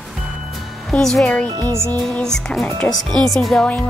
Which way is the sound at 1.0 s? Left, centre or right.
Centre.